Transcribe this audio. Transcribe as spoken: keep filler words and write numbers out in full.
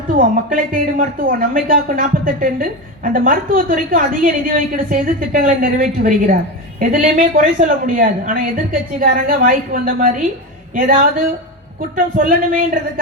மருத்துவம், மக்களை தேடி மருத்துவம், நம்மை காக்கும் நாற்பத்தெட்டு என்று அந்த மருத்துவத்துறைக்கும் அதிக நிதி ஒதுக்கீடு செய்து திட்டங்களை நிறைவேற்றி வருகிறார். எதுலையுமே குறை சொல்ல முடியாது. ஆனா எதிர்க்கட்சிக்காரங்க வாய்க்கு வந்த மாதிரி ஏதாவது குற்றம் சொல்லணுமேன்றதுக்காக.